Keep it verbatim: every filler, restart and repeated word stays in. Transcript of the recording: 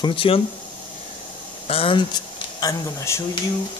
Function, and I'm gonna show you.